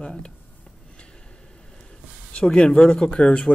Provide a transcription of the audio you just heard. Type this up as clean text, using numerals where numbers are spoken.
That. So again, vertical curves, what